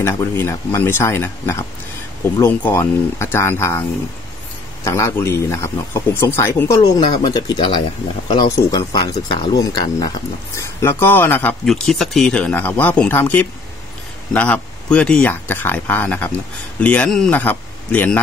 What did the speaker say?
นะพี่นะมันไม่ใช่นะครับ ผมลงก่อนอาจารย์ทาง จากราชบุรีนะครับเนาะผมสงสัยผมก็ลงนะครับ มันจะผิดอะไรนะครับ ก็เราสู่กันฟังศึกษาร่วมกันนะครับเนาะแล้วก็นะครับหยุดคิดสักทีเถอะนะครับ ว่าผมทำคลิป นะครับ เพื่อที่อยากจะขายผ้านะครับเหรียญนะครับเหรียญ